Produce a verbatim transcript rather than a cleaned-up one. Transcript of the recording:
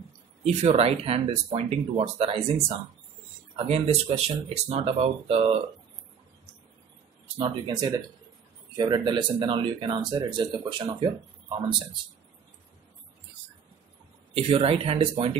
If your right hand is pointing towards the rising sun, again this question, it's not about, uh, it's not you can say that if you have read the lesson then only you can answer, it's just the question of your common sense. If your right hand is pointing